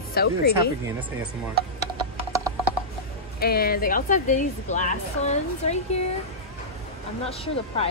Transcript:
So pretty. Tap again, that's ASMR. And they also have these glass ones right here. I'm not sure the price.